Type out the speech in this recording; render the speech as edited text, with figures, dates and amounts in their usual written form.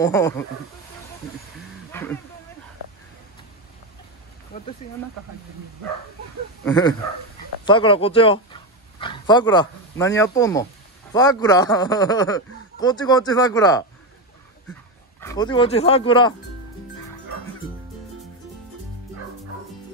う。私が中入ってる。さくらこっちよ。さくら何やっとんの。さくらこっちこっち、さくらこっちこっち、さくら。